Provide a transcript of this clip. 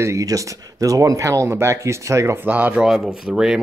There's one panel on the back, you used to take it off the hard drive or for the RAM.